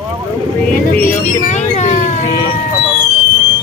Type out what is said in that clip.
Hello, baby. Hello, baby Myra. Baby.